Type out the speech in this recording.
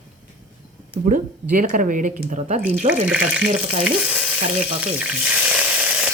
ఇప్పుడు జీలకర్ర వేడెక్కిన తర్వాత దీంట్లో 2 పచ్చిమిరపకాయలు, కరివేపాకు వేసుకుందాం.